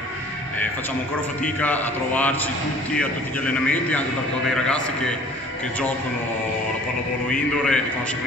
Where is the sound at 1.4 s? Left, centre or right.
Centre.